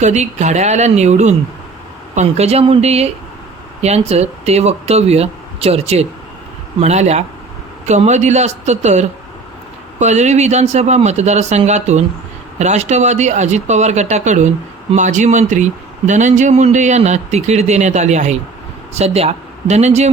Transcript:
कधी घड्याळाला निवडून पंकजा मुंडे यांचं ते वक्तव्य चर्चेत. म्हणाल्या, कमळ दिलं असतं तर. परळी विधानसभा मतदारसंघातून राष्ट्रवादी अजित पवार गटाकडून माजी मंत्री धनंजय मुंडे यांना तिकीट देण्यात आले आहे. सध्या धनंजय.